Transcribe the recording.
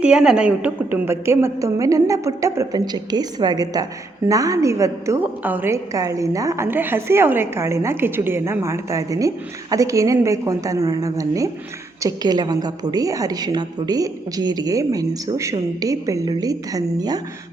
ನನ್ನ ಯೂಟ್ಯೂಬ್ ಕುಟುಂಬಕ್ಕೆ ಮತ್ತೊಮ್ಮೆ ನನ್ನ ಪುಟ್ಟ ಪ್ರಪಂಚಕ್ಕೆ ಸ್ವಾಗತ. ನಾನಿವತ್ತು ಅವರೆಕಾಳಿನ, ಅಂದರೆ ಹಸಿ ಅವರೆಕಾಳಿನ ಕಿಚಡಿಯನ್ನು ಮಾಡ್ತಾಯಿದ್ದೀನಿ. ಅದಕ್ಕೆ ಏನೇನು ಬೇಕು ಅಂತ ನೋಡೋಣ ಬನ್ನಿ. ಚಕ್ಕೆ ಲವಂಗ ಪುಡಿ, ಅರಿಶಿನ ಪುಡಿ, ಜೀರಿಗೆ, ಮೆಣಸು, ಶುಂಠಿ, ಬೆಳ್ಳುಳ್ಳಿ, ಧನ್ಯ.